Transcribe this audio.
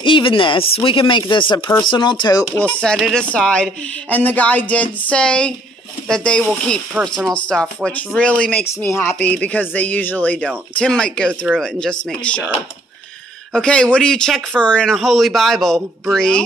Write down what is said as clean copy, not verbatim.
Even this, we can make this a personal tote. We'll set it aside. And the guy did say that they will keep personal stuff, which really makes me happy because they usually don't. Tim might go through it and just make sure. Okay, what do you check for in a Holy Bible, Bree?